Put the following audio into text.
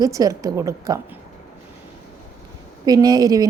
ചേർത്ത് കൊടുക്കാം. പിന്നെ എരിവിന്.